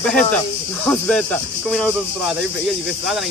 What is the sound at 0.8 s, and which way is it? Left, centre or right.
Speech, centre.